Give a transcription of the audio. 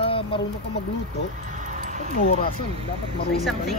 Marunong ka magluto, huwag mo orasan. Dapat marunong Isang ka.